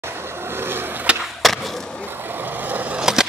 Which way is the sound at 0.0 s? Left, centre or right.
Right.